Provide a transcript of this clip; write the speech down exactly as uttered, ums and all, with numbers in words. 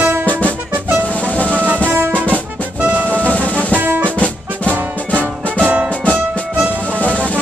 (no speech)